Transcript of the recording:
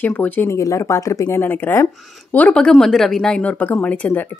விஷயம் போச்சு. நீங்கள் எல்லாரும் பார்த்துருப்பீங்கன்னு நினைக்கிறேன். ஒரு பக்கம் வந்து ரவீனா, இன்னொரு பக்கம் மணிச்சந்தர்.